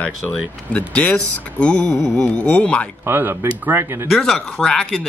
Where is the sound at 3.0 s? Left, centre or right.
Right.